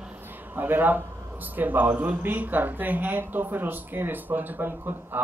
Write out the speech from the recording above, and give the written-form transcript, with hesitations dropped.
अगर आप उसके बावजूद भी करते हैं तो फिर उसके रिस्पॉन्सिबल खुद।